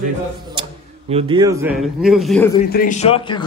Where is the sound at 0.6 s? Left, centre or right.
Centre.